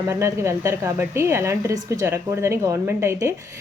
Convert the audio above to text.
అమర్నాథ్కి వెళ్తారు కాబట్టి ఎలాంటి రిస్క్ జరగకూడదని గవర్నమెంట్ అయితే.